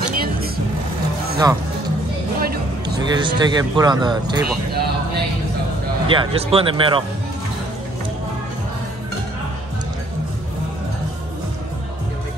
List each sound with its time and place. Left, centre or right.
0.1 s vehicle: right
1.4 s speech: centre
2.4 s music: right
3.0 s speech: centre
6.0 s speech: centre